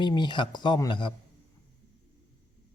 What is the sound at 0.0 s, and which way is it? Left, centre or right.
Speech, centre.